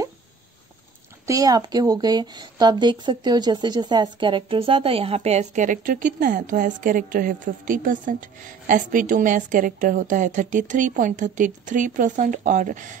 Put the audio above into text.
तो ये आपके हो गए। तो आप देख सकते हो जैसे जैसे एस कैरेक्टर ज़्यादा, यहाँ पे एस कैरेक्टर कितना है, तो एस कैरेक्टर है 50%, sp2 में एस कैरेक्टर होता है 33.33% और।